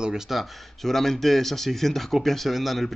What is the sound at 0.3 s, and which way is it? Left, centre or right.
Speech, centre.